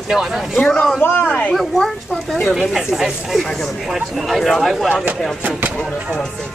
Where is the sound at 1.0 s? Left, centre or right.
Left.